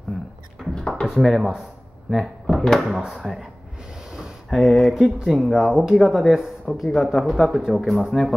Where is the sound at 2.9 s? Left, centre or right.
Centre.